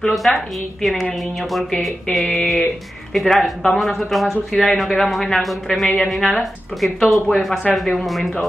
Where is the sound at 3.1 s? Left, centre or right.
Centre.